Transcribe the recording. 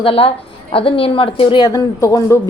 ಅದನ್ನ ಏನು ಮಾಡ್ತೀವಿ ರೀ, ಅದನ್ನು ತೊಗೊಂಡು.